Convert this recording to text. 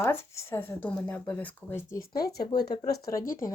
Вас все задумане обов'язково здійсниться, будете просто радіти.